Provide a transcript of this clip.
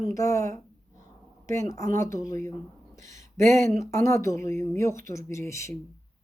Da ben Anadolu'yum. Ben Anadolu'yum, yoktur bir eşim.